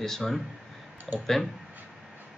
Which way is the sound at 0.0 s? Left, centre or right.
Centre.